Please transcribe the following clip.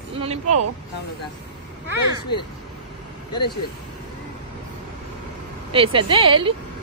Não limpou. Come, Lucas. Very sweet. Very sweet. Esse é dele.